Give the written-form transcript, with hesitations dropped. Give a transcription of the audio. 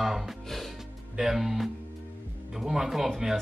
The woman come up to me and